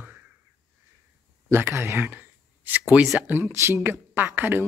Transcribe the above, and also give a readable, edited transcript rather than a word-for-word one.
Da caverna. Coisa antiga pra caramba.